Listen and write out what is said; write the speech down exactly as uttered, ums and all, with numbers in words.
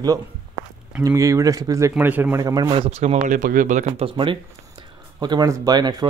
ನಿಮಗೆ ಈ video please like ಮಾಡಿ, ಶೇರ್ ಮಾಡಿ, ಕಮೆಂಟ್ ಮಾಡಿ, ಸಬ್ಸ್ಕ್ರೈಬ್ ಮಾಡಿ, ಪಕ್ಕದ bell icon press ಮಾಡಿ. Okay friends, bye, next.